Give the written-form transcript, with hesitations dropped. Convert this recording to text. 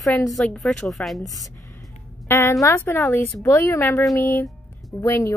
Friends, like virtual friends. And last but not least, will you remember me when you